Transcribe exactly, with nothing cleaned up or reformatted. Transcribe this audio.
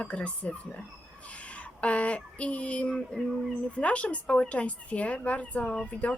Agresywny. I w naszym społeczeństwie bardzo widoczny.